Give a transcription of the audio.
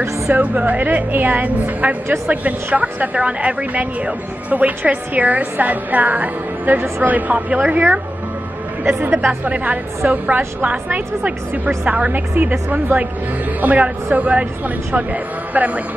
They're so good, and I've just like been shocked that they're on every menu. The waitress here said that they're just really popular here. This is the best one I've had. It's so fresh. Last night's was like super sour mixy. This one's like, oh my god, it's so good. I just want to chug it. But I'm like